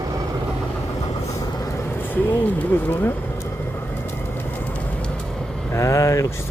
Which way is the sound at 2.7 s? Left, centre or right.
Left.